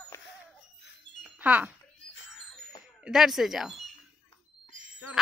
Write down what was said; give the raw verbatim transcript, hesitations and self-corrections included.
हाँ इधर से जाओ।